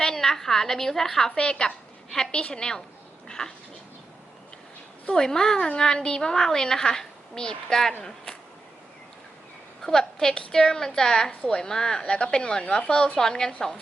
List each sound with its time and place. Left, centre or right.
0.0 s a woman's voice: centre
1.4 s a woman's voice: left
2.0 s a woman's voice: centre
2.3 s a woman's voice: left
3.2 s a sound: centre
5.0 s a woman's voice: centre
9.8 s a woman's voice: centre